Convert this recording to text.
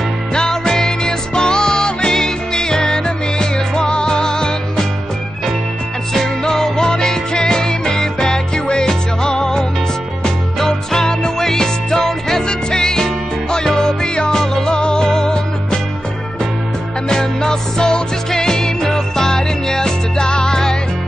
Now rain is falling, the enemy is won. And soon the warning came, evacuate your homes. No time to waste, don't hesitate, or you'll be all alone. And then the soldiers came to fight and yes, to die.